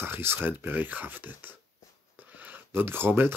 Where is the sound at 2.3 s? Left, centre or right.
Right.